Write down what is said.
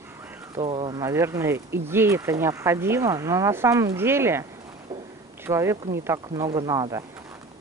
Что, наверное, ей это необходимо, но на самом деле человеку не так много надо.